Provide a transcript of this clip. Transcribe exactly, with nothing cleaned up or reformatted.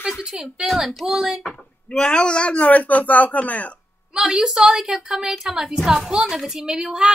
Difference between feeling, pulling. Well, how was I know they supposed to all come out? Mom, you saw they kept coming every time. If you stop pulling the fifteen, maybe you'll have.